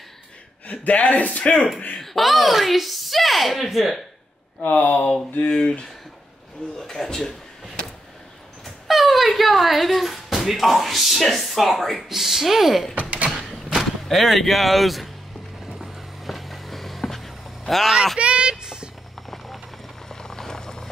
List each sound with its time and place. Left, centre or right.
0.7 s a man's voice: left
2.0 s a woman's voice: centre
4.6 s speech: left
5.4 s speech: left
6.8 s a man's voice: centre
7.2 s a sound: centre
10.4 s a woman's voice: centre
12.1 s speech: centre
13.3 s a sound: centre
13.7 s speech: centre
15.6 s vehicle: centre
18.2 s a sound: right
19.3 s a sound: centre
20.1 s vehicle: centre